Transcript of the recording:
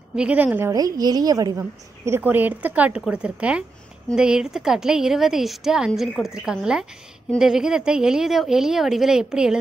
விகிதங்களோட எளிய வடிவம். இதுக்கு ஒரு எடுத்துக்காட்டு கொடுத்துருக்கேன். இந்த எடுத்துக்காட்டில் 20:5ன்னு கொடுத்துருக்காங்களே, இந்த விகிதத்தை எளிய வடிவில் எப்படி எழு.